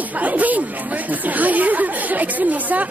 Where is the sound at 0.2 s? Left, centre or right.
Right.